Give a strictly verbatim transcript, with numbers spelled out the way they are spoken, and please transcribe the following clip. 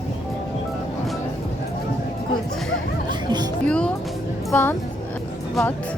Good. You want what?